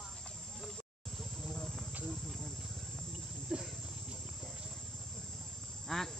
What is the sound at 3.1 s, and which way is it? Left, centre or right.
Cricket, centre.